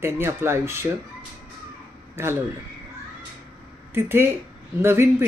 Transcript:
त्यांनी आपलं आयुष्य घालवलं. तिथे नवीन पिढी.